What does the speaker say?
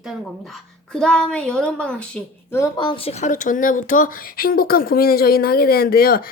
있다는 겁니다. 그 다음에 여름방학식 하루 전날부터 행복한 고민을 저희는 하게 되는데요.